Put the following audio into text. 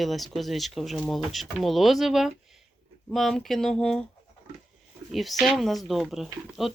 Козичка вже молозива мамкиного. І все в нас добре. От.